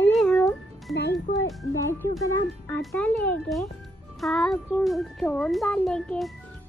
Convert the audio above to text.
पहले हम 250 ग्राम आटा लेंगे, हाफ चौन डालेंगे।